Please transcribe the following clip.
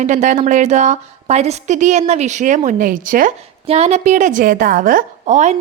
എന്താ നമ്മൾ എഴുതുക? പരിസ്ഥിതി എന്ന വിഷയം ഉന്നയിച്ച് ജ്ഞാനപീഠ ജേതാവ് ONV.